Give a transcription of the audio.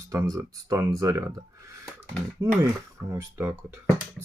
Стан заряда. Ну і ось так от.